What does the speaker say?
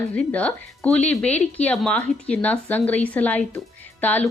ರಿಂದ ಕೂಲಿ ಬೇಡಿಕೆಯ ಮಾಹಿತಿಯನ್ನ ಸಂಗ್ರಹಿಸಲಾಯಿತು. ತಾಲೂಕು.